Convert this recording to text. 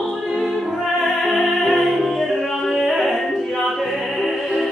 Regni e rammenti a te.